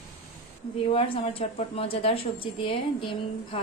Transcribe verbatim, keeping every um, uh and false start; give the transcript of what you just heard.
Viewers, আমার ঝটপট মজাদার সবজি দিয়ে ডিম ভাত।